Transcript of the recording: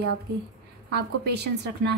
आपकी, आपको पेशेंस रखना।